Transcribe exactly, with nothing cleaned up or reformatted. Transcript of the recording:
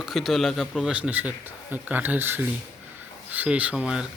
সংরক্ষিত এলাকা, প্রবেশ নিষেধ। কাঠের সিঁড়ি সেই সময়ের।